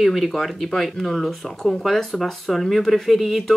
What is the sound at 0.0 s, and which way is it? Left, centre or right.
Speech, centre.